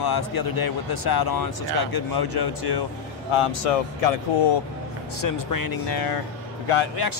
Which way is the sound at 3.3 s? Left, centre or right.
Left.